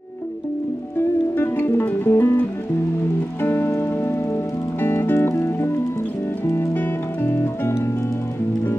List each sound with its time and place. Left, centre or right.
1.3 s music: left
3.4 s music: left